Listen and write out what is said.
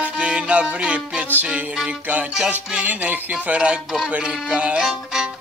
Να βρει πιτσίρικα κι ας μην έχει φραγκοπερίκα.